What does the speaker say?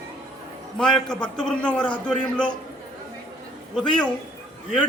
మా యొక్క భక్త బృందం వారి ఆధ్వర్యంలో ఉదయం 7.